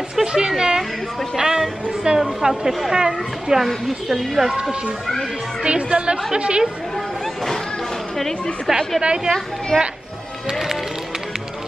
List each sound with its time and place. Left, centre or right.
0.1 s a sound: centre
1.3 s speech: centre
3.6 s a woman's voice: centre
5.6 s a woman's voice: right
9.0 s a woman's voice: right
9.7 s speech: centre